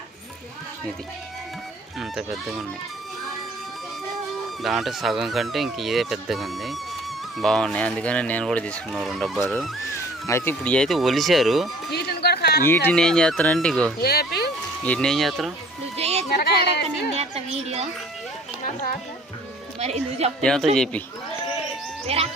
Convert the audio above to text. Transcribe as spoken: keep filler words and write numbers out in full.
ఇది అంత పెద్దగా ఉన్నాయి. దాంట్లో సగం కంటే ఇంక ఇదే పెద్దగా ఉంది. బాగున్నాయి, అందుకనే నేను కూడా తీసుకున్నాను రెండు డబ్బాలు. అయితే ఇప్పుడు ఇవి అయితే ఒలిసారు. వీటిని ఏం చేస్తారంటే ఇగో వీటిని ఏం చేస్తారు? వీడియో ఏమంతా చెప్పి.